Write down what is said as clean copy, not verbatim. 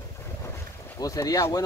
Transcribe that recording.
O sería bueno.